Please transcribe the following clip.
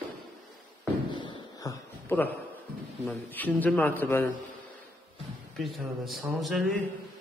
Bura deməli, ikinci mərtəbənin bir dənə də sanuzeli.